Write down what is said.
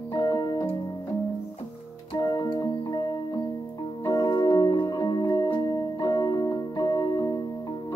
(no speech)